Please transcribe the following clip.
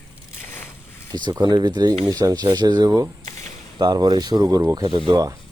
কিছুক্ষণের ভিতরেই মিশন শেষ হয়ে যাব, তারপরে শুরু করব খেতে দেওয়া।